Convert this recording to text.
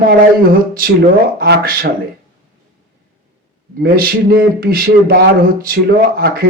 মাড়াই হচ্ছিল আখশালে, মেশিনে পিষে বার হচ্ছিল আখের।